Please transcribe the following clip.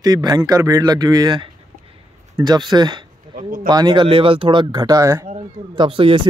इतनी भयंकर भीड़ लगी हुई है। जब से पानी का लेवल थोड़ा घटा है तब से ये।